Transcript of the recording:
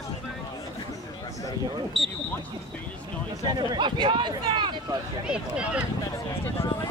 Behind Sam!